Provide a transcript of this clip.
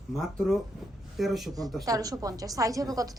মাত্র 1350। 1350। সাইজ হবে কত?